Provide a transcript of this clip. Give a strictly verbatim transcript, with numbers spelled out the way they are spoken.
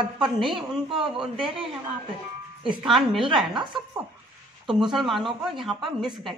पर नहीं उनको दे रहे हैं, वहाँ पे स्थान मिल रहा है ना सबको, तो मुसलमानों को यहाँ पर मिस गाइड।